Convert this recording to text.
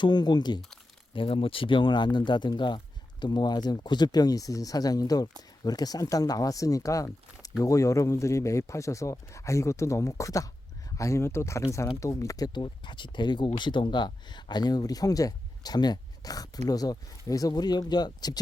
좋은 공기, 내가 뭐 지병을 앓는다든가 또 뭐 아주 고질병이 있으신 사장님도 이렇게 싼 땅 나왔으니까 요거 여러분들이 매입하셔서 아 이것도 너무 크다, 아니면 또 다른 사람 또 이렇게 또 같이 데리고 오시던가, 아니면 우리 형제 자매 다 불러서 여기서 우리 집.